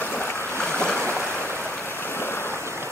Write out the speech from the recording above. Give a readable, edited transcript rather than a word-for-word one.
(no speech)